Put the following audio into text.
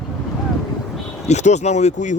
І хто з нами в яку ігру.